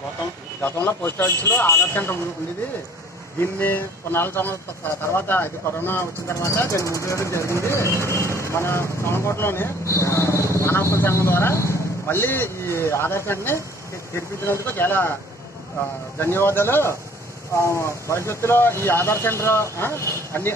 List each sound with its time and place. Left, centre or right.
0.6 s speech: left
3.3 s speech: left
16.2 s speech: left